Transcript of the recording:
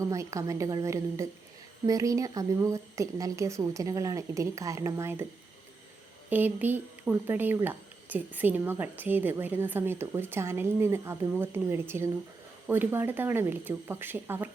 കമന്റുകൾ വരുന്നുണ്ട്. മെറീന അഭിമുഖത്തിൽ നൽകിയ സൂചനകളാണ് ഇതിന് കാരണമായത്. എബി ഉൾപ്പെടെയുള്ള സിനിമകൾ ചെയ്ത് വരുന്ന സമയത്ത് ഒരു ചാനലിൽ നിന്ന് അഭിമുഖത്തിന് വിളിച്ചിരുന്നു. ഒരുപാട് തവണ വിളിച്ചു. പക്ഷേ അവർ.